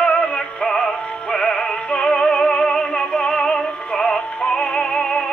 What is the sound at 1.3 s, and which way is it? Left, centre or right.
Music, left.